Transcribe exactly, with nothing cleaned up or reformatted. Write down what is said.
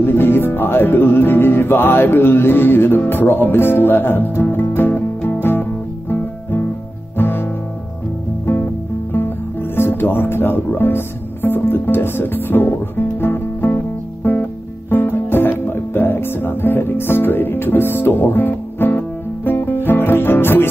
Believe, I believe, I believe in a promised land. Well, there's a dark cloud rising from the desert floor. I pack my bags and I'm heading straight into the storm. I need a twist.